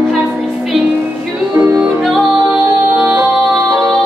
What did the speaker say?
Everything you know.